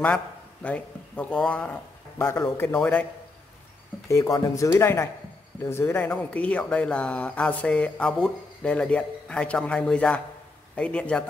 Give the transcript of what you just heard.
Mát. Đấy, nó có ba cái lỗ kết nối đấy. Thì còn đường dưới đây này, đường dưới đây nó còn ký hiệu đây là AC output, đây là điện 220 ra. Đấy, điện ra.